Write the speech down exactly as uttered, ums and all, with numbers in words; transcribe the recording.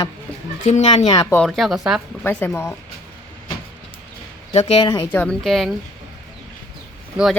ทีมงานหญ้าปอกเจ้าก็ซับไปใส่หม้อ แล้วแกงให้จอยมันแกง หรือว่า